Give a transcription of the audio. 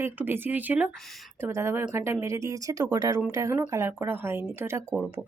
একটু বেশি হয়েছিল, তো দাদাভাই ওখানটায় মেরে দিয়েছে। তো গোটা রুমটা এখনও কালার করা হয়নি, তো এটা করব।